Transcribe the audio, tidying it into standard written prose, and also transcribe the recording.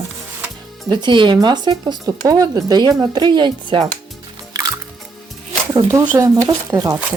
До цієї маси поступово додаємо 3 яйця. Продовжуємо розтирати.